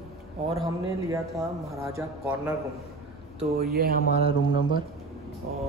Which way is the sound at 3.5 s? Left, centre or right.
Right.